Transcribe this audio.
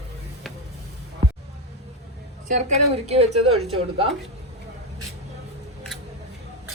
ശർക്കര ഉരുക്കി വെച്ചത് ഒഴിച്ചു കൊടുക്കാം.